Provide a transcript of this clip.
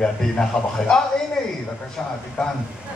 עדי נחה בחיים. הנה היא, בבקשה, את כאן.